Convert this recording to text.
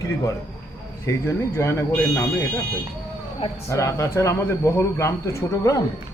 বিক্রি করে, সেই জন্যই জয়নগরের নামে এটা হয়েছে। আচ্ছা। আর তাছাড়া আমাদের বহরু গ্রাম তো ছোট গ্রাম।